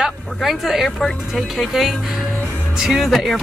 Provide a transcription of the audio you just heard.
Yep, we're going to the airport to take KK to the airport.